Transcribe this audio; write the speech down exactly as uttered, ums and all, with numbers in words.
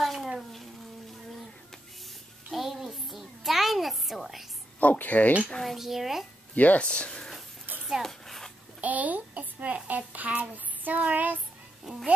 Gonna read A B C dinosaurs. Okay. You want to hear it? Yes. So, A is for Apatosaurus.